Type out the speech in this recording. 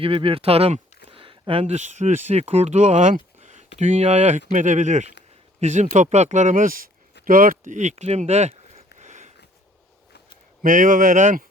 Gibi bir tarım endüstrisi kurduğu an dünyaya hükmedebilir. Bizim topraklarımız dört iklimde meyve veren.